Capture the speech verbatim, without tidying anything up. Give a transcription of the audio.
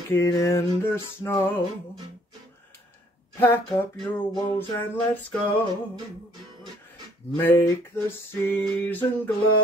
In the snow. Pack up your woes and let's go. Make the season glow.